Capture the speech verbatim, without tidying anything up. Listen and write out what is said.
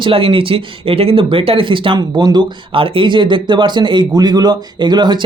লাগিয়ে নিয়েছি। এটা কিন্তু ব্যাটারি সিস্টেম বন্দুক। আর এই যে দেখতে পাচ্ছেন এই গুলিগুলো, এগুলো হচ্ছে।